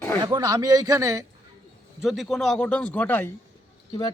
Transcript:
এখন আমি এইখানে যদি কোনো অঘটন ঘটাই কিংবা।